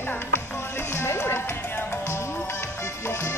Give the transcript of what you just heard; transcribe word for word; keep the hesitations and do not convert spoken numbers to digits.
Bah oui, ouais.